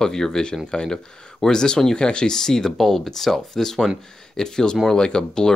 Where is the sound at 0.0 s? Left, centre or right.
Centre.